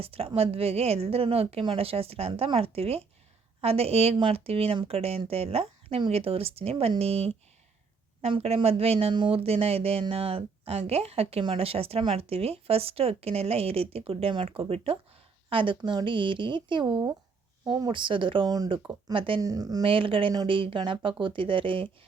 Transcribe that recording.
ಮದುವೆಗೆ ಎಲ್ಲರೂ ಅಕ್ಕಿ ಮಾಡೋ ಶಾಸ್ತ್ರ ಅಂತ ಮಾಡ್ತೀವಿ. ಅದೇ ಹೇಗೆ ಮಾಡ್ತೀವಿ ನಮ್ಮ ಕಡೆ ಅಂತ ಎಲ್ಲ ನಿಮಗೆ ತೋರಿಸ್ತೀನಿ, ಬನ್ನಿ. ನಮ್ಮ ಕಡೆ ಮದುವೆ ಇನ್ನೊಂದು 3 ದಿನ ಇದೆ ಅನ್ನೋ ಹಾಗೆ ಅಕ್ಕಿ ಮಾಡೋ ಶಾಸ್ತ್ರ ಮಾಡ್ತೀವಿ. ಫಸ್ಟು ಅಕ್ಕಿನೆಲ್ಲ ಈ ರೀತಿ ಗುಡ್ಡೆ ಮಾಡ್ಕೊಬಿಟ್ಟು ಅದಕ್ಕೆ ನೋಡಿ ಈ ರೀತಿ ಹೂವು ಮುಡ್ಸೋದು ರೌಂಡಕ್ಕೂ. ಮತ್ತು ಮೇಲ್ಗಡೆ ನೋಡಿ ಗಣಪ ಕೂತಿದ್ದಾರೆ.